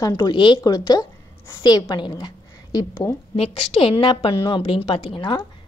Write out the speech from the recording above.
Control ஏ கொடுத்து save பண்ணிடுங்க. இப்போது நெக்ஸ்ட் என்ன பண்ணணும் அப்படின்னு பார்த்தீங்கன்னா,